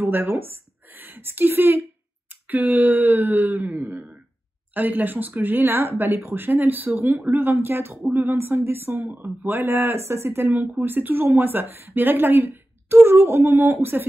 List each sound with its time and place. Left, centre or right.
0.0 s a woman's voice: right
2.4 s a sound: right
8.1 s a woman's voice: right
9.9 s speech: right
10.8 s a woman's voice: right